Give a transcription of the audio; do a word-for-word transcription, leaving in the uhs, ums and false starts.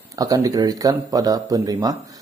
akan dikreditkan pada penerima.